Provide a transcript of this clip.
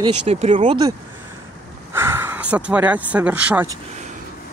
Бесконечной природы сотворять, совершать.